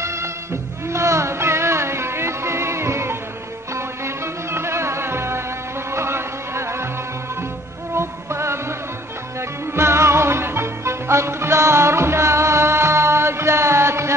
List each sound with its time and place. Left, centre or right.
0.0 s music: right
7.9 s music: right